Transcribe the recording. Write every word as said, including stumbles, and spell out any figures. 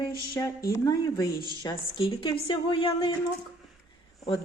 Вища і найвища. Скільки всього ялинок?